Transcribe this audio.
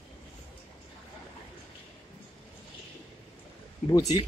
Boutique.